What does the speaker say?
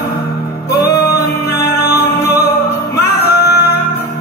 Oh, and I don't know my love.